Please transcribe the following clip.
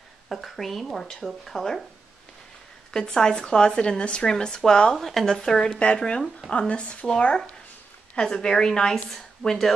a cream or taupe color. Good size closet in this room as well. And the third bedroom on this floor has a very nice window.